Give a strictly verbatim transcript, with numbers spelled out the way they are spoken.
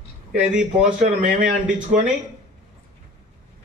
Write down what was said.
ఏది పోస్టర్ మేమే అంటించుకొని.